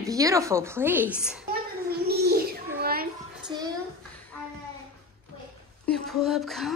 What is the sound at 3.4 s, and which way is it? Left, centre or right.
Child singing, centre.